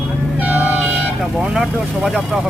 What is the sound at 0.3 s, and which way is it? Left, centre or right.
Vehicle, right.